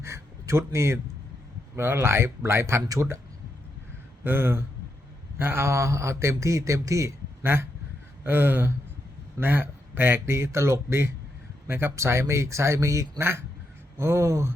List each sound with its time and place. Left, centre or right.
0.0 s a sound: right
1.7 s a man's voice: right
2.8 s speech: right
4.2 s a man's voice: right